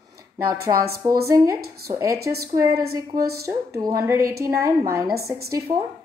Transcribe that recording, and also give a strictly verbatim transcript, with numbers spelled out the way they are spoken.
Now transposing it, so h square is equals to two hundred eighty-nine minus sixty-four.